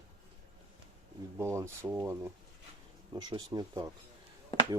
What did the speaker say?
Відбалансований. Ну, щось не так. І